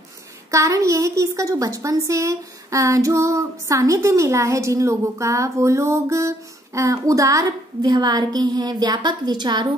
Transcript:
कारण यह है कि इसका जो बचपन से जो सानिध्य मिला है जिन लोगों का, वो लोग उदार व्यवहार के हैं, व्यापक विचारों।